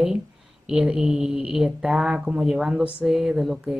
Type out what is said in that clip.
Y está como llevándose de lo que